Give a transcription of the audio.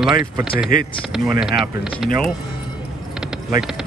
Life, but to hit when it happens, you know? Like.